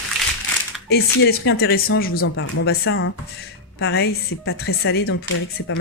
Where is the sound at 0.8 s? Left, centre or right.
Left.